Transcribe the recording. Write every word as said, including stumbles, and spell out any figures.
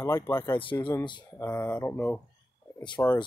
I like Black-Eyed Susans. Uh, I don't know as far as